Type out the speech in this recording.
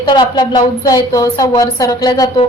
तर आपला ब्लाऊज जो आहे तो असा वर सरकला जातो.